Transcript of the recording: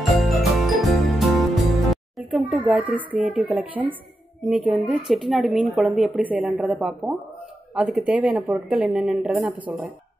Welcome to Gayathri's creative collections. இன்றைக்கி வந்து செட்டிநாடு மீன் குழம்பு எப்படி செய்யலான்றதை பார்ப்போம். அதுக்கு தேவையான பொருட்கள் என்னென்னன்றதை நான் இப்போ சொல்கிறேன்.